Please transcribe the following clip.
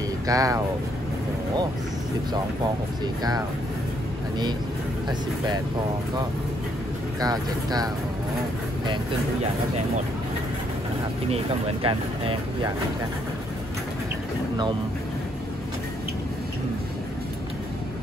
49โอ้โห12 ฟอง 649 อันนี้ถ้า 18 ฟองก็ 979อ๋อแพงขึ้นทุกอย่างก็แพงหมด นะครับที่นี่ก็เหมือนกันแพงทุกอย่างเหมือนกัน นม